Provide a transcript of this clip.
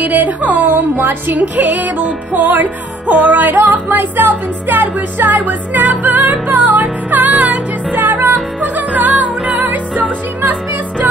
At home watching cable porn, or I'd off myself instead, wish I was never born. I'm just Sarah, who's a loner, so she must be a